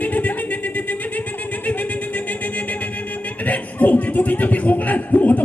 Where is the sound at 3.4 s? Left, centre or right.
Left.